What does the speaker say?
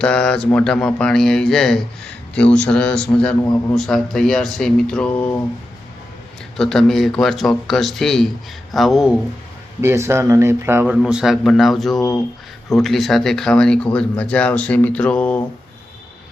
જ મોઢામાં પાણી આવી જાય તેવું સરસ મજાનું આપણું શાક તૈયાર છે મિત્રો. તો તમે એકવાર ચોક્કસથી આવું બેસન અને ફ્લાવરનું શાક બનાવજો, રોટલી સાથે ખાવાની ખૂબ જ મજા આવશે મિત્રો.